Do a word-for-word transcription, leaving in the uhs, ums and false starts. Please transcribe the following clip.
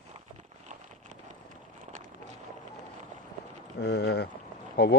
Ee, hava.